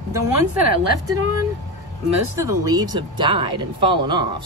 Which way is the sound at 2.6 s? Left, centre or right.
Centre.